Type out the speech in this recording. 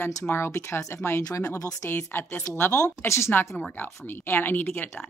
Done tomorrow because if my enjoyment level stays at this level, it's just not going to work out for me and I need to get it done.